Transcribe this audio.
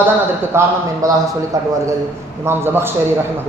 தான் அதற்கு காரணம் என்பதாக சொல்லி காட்டுவார்கள் இமாம் ஜமக்ஷரி ரஹிமஹு.